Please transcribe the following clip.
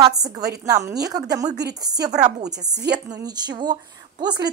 Говорит, нам некогда, мы, говорит, все в работе. Свет, ну ничего. После